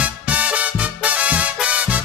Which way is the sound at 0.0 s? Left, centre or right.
Right.